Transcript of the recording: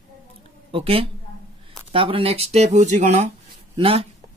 Okay, ତାପରେ next step ହେଉଛି କ'ଣ ନା।